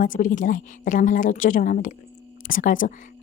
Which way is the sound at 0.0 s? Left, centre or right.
Left.